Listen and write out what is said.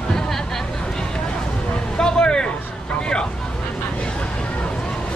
到尾，你啊。